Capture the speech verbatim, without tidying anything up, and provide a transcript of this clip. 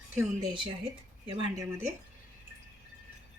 ठेवून द्यायचे आहेत या भांड्यामध्ये.